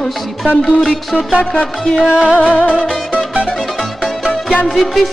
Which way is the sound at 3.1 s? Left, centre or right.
Right.